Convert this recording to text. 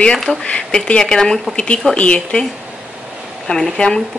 Abierto, de este ya queda muy poquitico y este también le queda muy poquito.